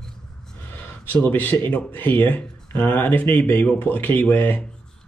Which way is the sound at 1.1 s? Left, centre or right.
Left.